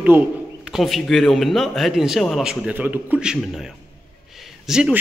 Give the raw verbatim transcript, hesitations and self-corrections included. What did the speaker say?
تكونفيغوريو منا، هذه نساوها la chaudière، تعودوا كلش منايا. زيد.